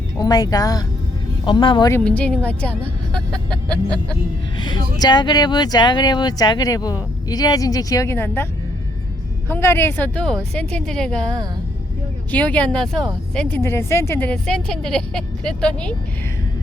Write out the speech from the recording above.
Oh my god. 엄마 머리 문제 있는 것 같지 않아? 아니, 이게 자그레브, 자그레브, 자그레브. 이래야지 이제 기억이 난다. 헝가리에서도 센텐드레가 기억이 안 나서 센텐드레, 센텐드레, 센텐드레 그랬더니.